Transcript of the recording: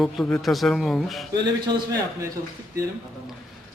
Toplu bir tasarım olmuş. Böyle bir çalışma yapmaya çalıştık diyelim.